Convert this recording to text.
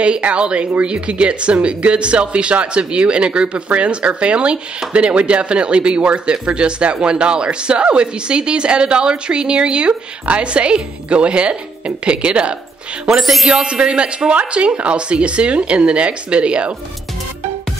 Outing where you could get some good selfie shots of you and a group of friends or family, then it would definitely be worth it for just that $1. So if you see these at a Dollar Tree near you, I say go ahead and pick it up. I want to thank you all so very much for watching. I'll see you soon in the next video.